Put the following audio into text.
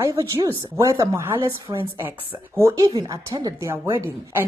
Juice with Mohale's friend's ex, who even attended their wedding and